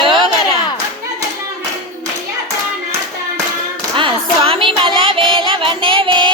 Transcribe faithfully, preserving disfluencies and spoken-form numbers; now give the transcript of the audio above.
அரோகரா. ஆ, சுவாமி மலை வேலவனே.